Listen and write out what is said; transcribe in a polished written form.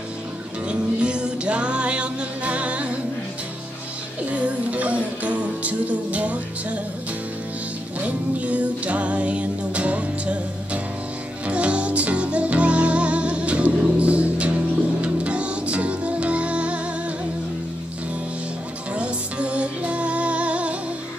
When you die on the land, you will go to the water. When you die in the water, go to the land, go to the land, across the land.